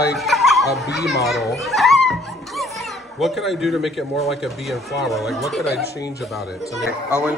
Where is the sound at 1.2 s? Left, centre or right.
Centre.